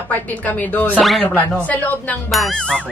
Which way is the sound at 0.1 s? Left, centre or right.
Centre.